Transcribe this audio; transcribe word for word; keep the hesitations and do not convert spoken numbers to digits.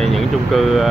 Những chung cư.